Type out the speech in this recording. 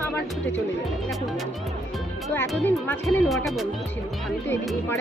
আবার ছুটে চলে যেতাম, এরকম। তো এতদিন মাঝখানে নোয়াটা বন্ধ ছিল, আমি তো এদিকে।